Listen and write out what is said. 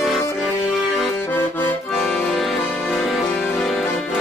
(no speech)